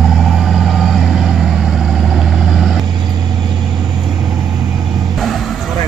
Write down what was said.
Sore.